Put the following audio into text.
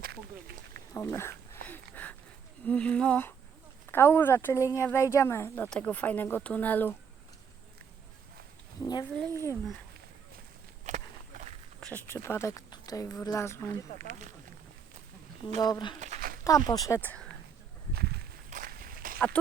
Dobra. No, kałuża, czyli nie wejdziemy do tego fajnego tunelu. Nie wleziemy. Przez przypadek tutaj wlazłem. Dobra, tam poszedł. A tu